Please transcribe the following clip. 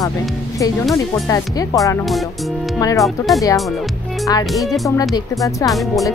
হবে, সেই জন্য রিপোর্টটা আজকে করানো হলো, মানে রক্তটা দেয়া হলো। আর এই যে তোমরা দেখতে পাচ্ছ, আমি বলে